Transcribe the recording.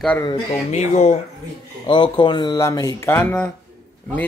Conmigo o con la mexicana.